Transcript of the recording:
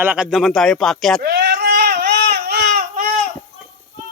Lakad naman tayo paakyat.